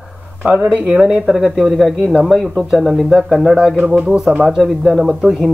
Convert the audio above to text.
Already 7ನೇ ತರಗತಿಯವರಿಗಾಗಿ ನಮ್ಮ YouTube ಚಾನಲ್ನಿಂದ Kannada ಆಗಿರ್ಬೋದು, ಸಮಾಜ ವಿಜ್ಞಾನ ಮತ್ತು ಹಿಂದಿ.